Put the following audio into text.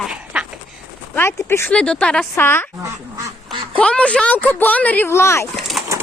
Так, давайте пішли до Тараса. Кому жалко бонерів, лайк.